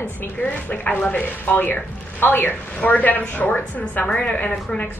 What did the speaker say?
And sneakers, like I love it all year. All year. Or denim shorts in the summer and a crewneck.